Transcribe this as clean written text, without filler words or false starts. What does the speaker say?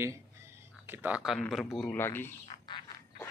Kita akan berburu lagi.